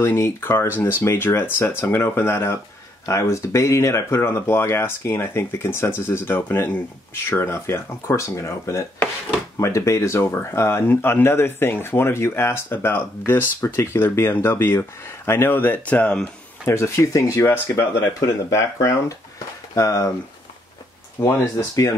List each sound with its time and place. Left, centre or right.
0.0 s speech: left; by 16.2 s centre
16.6 s speech: left
21.2 s speech: left